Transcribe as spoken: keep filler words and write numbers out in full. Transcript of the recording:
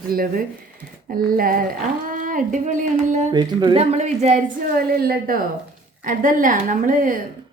ഉള്ളത് അല്ല, ആ അടിപൊളിയാണല്ലോ. Weight ഉണ്ടോ? ഇത് നമ്മള് വിചാരിച്ച പോലെ അല്ല കേട്ടോ. അതല്ല, നമ്മള്.